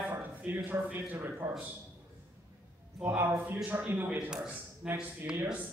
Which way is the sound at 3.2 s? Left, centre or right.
Right.